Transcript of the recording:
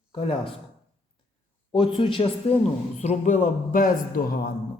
Коляску. Оцю частину зробила бездоганно.